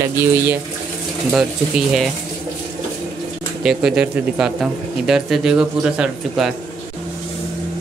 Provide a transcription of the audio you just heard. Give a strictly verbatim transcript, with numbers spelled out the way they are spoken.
लगी हुई है, भर चुकी है। देखो इधर से दिखाता हूँ, इधर से देखो पूरा सड़ चुका है।